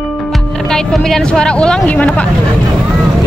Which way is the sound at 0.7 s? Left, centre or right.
Centre.